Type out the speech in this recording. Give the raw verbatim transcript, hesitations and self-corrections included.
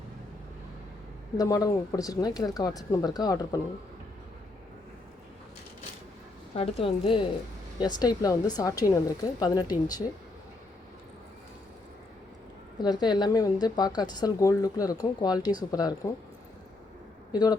இந்த மாடல் உங்களுக்கு பிடிச்சிருக்குன்னா கீழே இருக்க வாட்ஸ்அப் நம்பருக்கு ஆர்டர் பண்ணுங்கள். அடுத்து வந்து எஸ் டைப்பில் வந்து ஷார்ட் செயின் வந்திருக்கு, பதினெட்டு இன்ச்சு. இதில் இருக்க எல்லாமே வந்து பார்க்க அச்சசல் கோல்டு லுக்கில் இருக்கும். குவாலிட்டி சூப்பராக இருக்கும். இதோட.